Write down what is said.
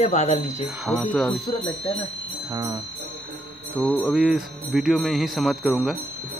बादल नीचे। हाँ, तो अभी खूबसूरत लगता है ना। हाँ, तो अभी इस वीडियो में यही समाप्त करूँगा।